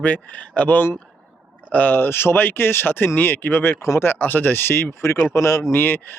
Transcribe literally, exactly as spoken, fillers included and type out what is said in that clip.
এবং আহ, সবাইকে সাথে নিয়ে কিভাবে ক্ষমতায় আসা যায় সেই পরিকল্পনা নিয়ে।